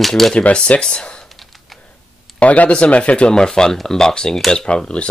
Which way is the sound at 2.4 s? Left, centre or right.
Left.